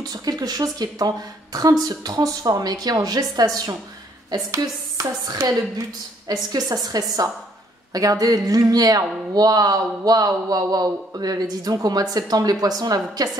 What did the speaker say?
Sur quelque chose qui est en train de se transformer, qui est en gestation. Est-ce que ça serait le but? Est-ce que ça serait ça? Regardez, lumière, waouh, waouh, waouh, waouh. Dis donc, au mois de septembre, les poissons, là, vous cassez